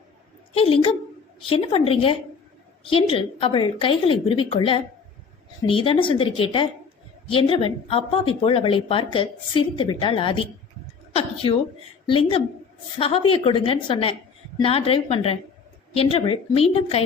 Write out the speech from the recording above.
ஏய் லிங்கம், என்ன பண்றீங்க என்று அவள் கைகளை உருவிக்கொள்ள, நீதானே சுந்தரி கேட்ட என்றவன் அப்பாவி போல் அவளை பார்க்க சிரித்து விட்டாள் ஆதி. ஐயோ லிங்கம், சாவியை கொடுங்கன்னு சொன்னேன், நான் டிரைவ் பண்றேன் என்றவள் மீண்டும் கை.